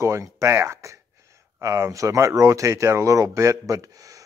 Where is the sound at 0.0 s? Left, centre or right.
Right.